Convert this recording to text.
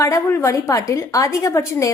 கடவுள் வழிபாட்டில் அதிகபட்ச நேரம்.